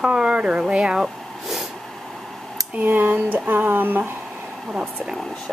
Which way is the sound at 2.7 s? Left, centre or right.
Right.